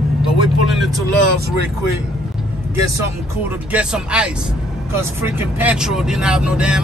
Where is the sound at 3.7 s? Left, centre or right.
Centre.